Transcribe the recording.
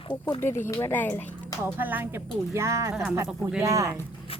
กุ๊กพูดด้วยดิว่าได้อะไร ขอพลังจากปู่ย่า เขาถามว่า สัมผัส ปะกุ๊กได้เลขอะไร